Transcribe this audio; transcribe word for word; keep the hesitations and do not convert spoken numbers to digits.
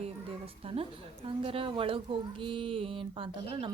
ದೇವಸ್ಥಾನ. ಹಂಗಾರೆ ಒಳಗೆ ಹೋಗಿ ಏನಪ್ಪ ಅಂತಂದ್ರೆ ನಮ್ಮ.